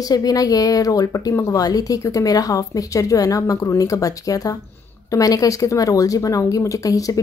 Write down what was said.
से भी ना ये रोल पट्टी मंगवा ली थी क्योंकि मेरा हाफ मिक्सचर जो है ना मकरूनी का बच गया था, तो मैंने कहा इसके तो मैं रोल्स ही बनाऊंगी, मुझे कहीं से भी।